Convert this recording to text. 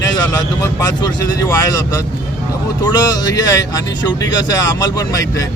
झाला तर मग 5 वर्ष त्याची वाया जातात. त्यामुळे थोडं हे आहे. आणि शेवटी कसं आहे, आम्हाला पण माहीत आहे.